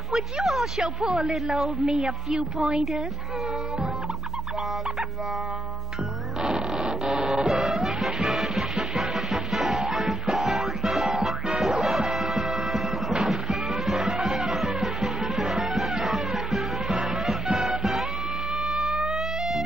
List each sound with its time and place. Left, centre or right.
0.1 s a woman's voice: centre
6.4 s music: centre